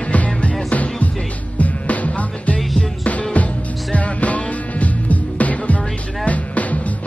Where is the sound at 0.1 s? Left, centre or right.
Left.